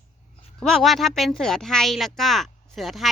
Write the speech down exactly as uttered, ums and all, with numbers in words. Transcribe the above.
เขาบอกว่าถ้าเป็นเสือไทยแล้วก็เสือไทย